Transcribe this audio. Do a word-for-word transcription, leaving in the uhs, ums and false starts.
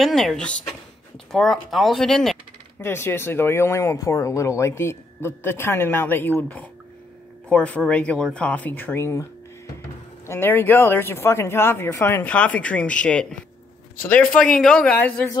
In there, just pour all of it in there. Okay, seriously though, you only want to pour a little, like the, the, the kind of amount that you would pour for regular coffee cream. And there you go, there's your fucking coffee, your fucking coffee cream shit. So there fucking go, guys. There's